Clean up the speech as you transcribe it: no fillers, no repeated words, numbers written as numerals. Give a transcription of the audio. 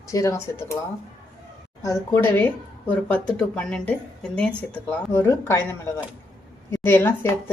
சீரகம் சேர்த்துக்கலாம். அது கூடவே ஒரு 10 to 12 வெந்தயம் சேர்த்துக்கலாம். ஒரு காய்ந்த மிளகாய். இதையெல்லாம் சேர்த்து.